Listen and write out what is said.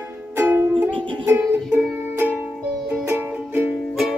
You make me happy.